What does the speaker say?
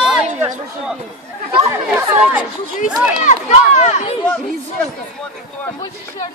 Сетка!